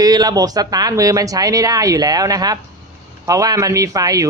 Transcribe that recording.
คือระบบสตาร์ทมือมันใช้ไม่ได้อยู่แล้วนะครับ เพราะว่ามันมีไฟอยู่